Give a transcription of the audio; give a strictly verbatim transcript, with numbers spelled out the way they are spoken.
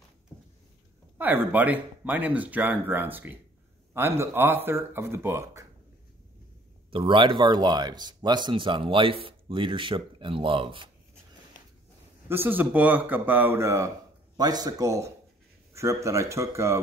Hi everybody, my name is John Gronski. I'm the author of the book, The Ride of Our Lives, Lessons on Life, Leadership, and Love. This is a book about a bicycle trip that I took uh,